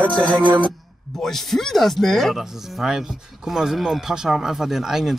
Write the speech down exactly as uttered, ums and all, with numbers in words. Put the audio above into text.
Boah, ich fühle das, ne? Oder das ist Vibes. Guck mal, Simba und Pascha haben einfach den eigenen.